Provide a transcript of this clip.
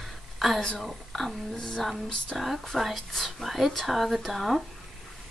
Also am Samstag war ich 2 Tage da.